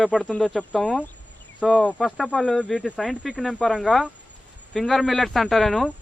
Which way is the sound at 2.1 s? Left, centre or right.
Centre.